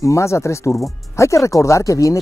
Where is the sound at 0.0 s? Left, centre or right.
Left.